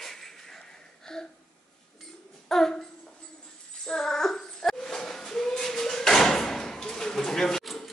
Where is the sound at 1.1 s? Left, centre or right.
Centre.